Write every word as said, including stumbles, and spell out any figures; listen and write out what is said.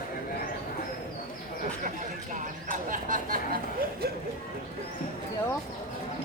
เดี๋ยว